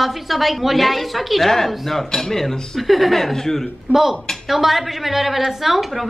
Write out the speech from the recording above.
Só vai molhar isso aqui de arroz. Não, até menos. Até menos, juro. Bom, então bora pra de melhor avaliação? Provar.